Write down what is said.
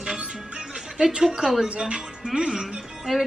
Ve çok kalıcı. Evet.